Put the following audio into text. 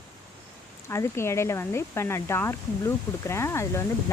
அதுக்கு இடையில வந்து இப்போ நான் டார்க் ப்ளூ கொடுக்குறேன். அதில் வந்து